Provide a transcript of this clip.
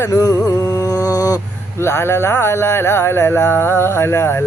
Lala Lala Lala Lala.